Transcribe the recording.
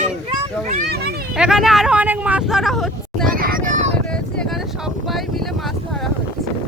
এখানে আরো অনেক মাছ ধরা হচ্ছে। রয়েছে এখানে সবাই মিলে মাছ ধরা হচ্ছে।